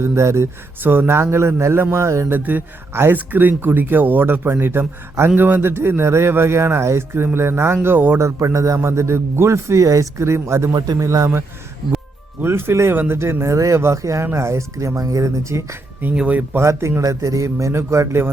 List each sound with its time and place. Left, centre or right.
0.0 s a man's voice: right
2.3 s a man's voice: right
8.2 s a man's voice: right
10.7 s a man's voice: right
10.9 s speech: right
12.4 s a man's voice: right
16.1 s speech: centre
16.6 s a man's voice: right